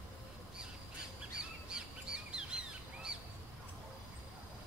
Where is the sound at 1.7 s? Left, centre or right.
Centre.